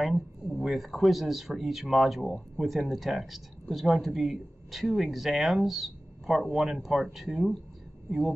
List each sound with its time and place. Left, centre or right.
0.0 s speech: centre